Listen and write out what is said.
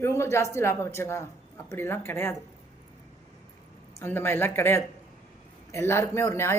இவங்க ஜாஸ்தி லாபம் வச்சாங்க, அப்படிலாம் கிடையாது. அந்த மாதிரிலாம் கிடையாது. எல்லாருக்குமே ஒரு நியாயம்.